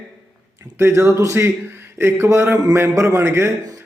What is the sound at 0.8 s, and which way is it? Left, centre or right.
A man's voice, right.